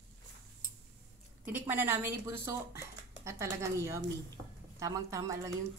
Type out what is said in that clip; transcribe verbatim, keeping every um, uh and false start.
Tinikman na namin ni Bunso at talagang yummy. Tamang-tama lang yung